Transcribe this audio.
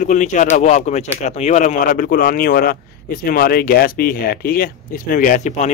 बिल्कुल नहीं चल रहा, वो आपको मैं चेक कराता हूँ। ये वाला हमारा बिल्कुल ऑन नहीं हो रहा, इसमें हमारे गैस भी है, ठीक है, इसमें गैस ही पानी।